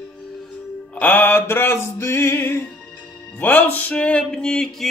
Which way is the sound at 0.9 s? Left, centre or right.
Left.